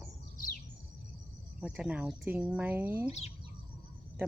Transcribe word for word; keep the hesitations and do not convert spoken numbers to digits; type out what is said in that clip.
ว่าจะหนาวจริงไหม แต่